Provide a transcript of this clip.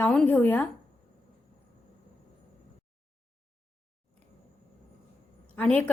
लावून घेऊया. आणि एक